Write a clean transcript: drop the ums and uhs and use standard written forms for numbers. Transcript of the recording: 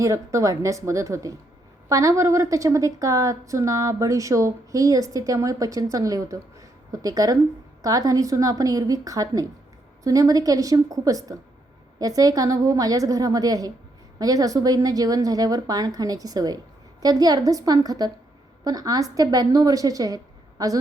रक्त वाढण्यास मदत होते. पानाबरोबर त्याच्यामध्ये कात, चुना, बडीशोप हेही असते, त्यामुळे पचन चांगले होते. कारण कात आणि चुना आपण एरवी खात नाही. चुन्यामध्ये कॅल्शियम खूप असतं. याचा एक अनुभव माझ्याच घरामध्ये आहे. माझ्या सासूबाईंना जेवण झाल्यावर पान खाण्याची सवय. ते अगदी अर्धंच पान खातात, पण आज त्या 92 वर्षाचे आहेत. अजून.